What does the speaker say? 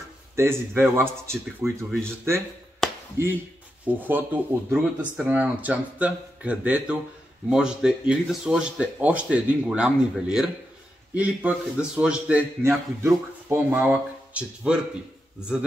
Тези две ластичета, които виждате, и ухото от другата страна на чантата, където можете или да сложите още един голям нивелир, или пък да сложите някой друг по-малък четвърти, за да